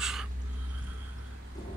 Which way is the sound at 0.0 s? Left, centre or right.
Centre.